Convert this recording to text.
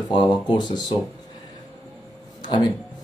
For our courses. So I mean,